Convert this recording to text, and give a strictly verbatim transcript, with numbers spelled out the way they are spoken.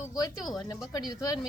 ગોત્યું અને બકડિયું ધોઈને.